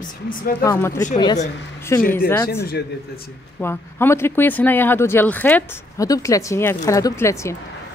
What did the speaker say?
ها هما تريكويات، شوميزات. وا هما تريكويات هنايا، هادو ديال الخيط، هادو ب 30 ياك؟ بحال هادو ب 30.